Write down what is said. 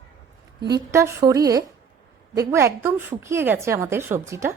লিডটা সরিয়ে দেখবো একদম শুকিয়ে গেছে আমাদের সবজিটা।